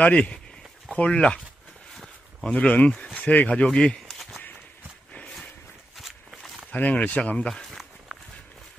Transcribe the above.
딸이 콜라. 오늘은 세 가족이 산행을 시작합니다.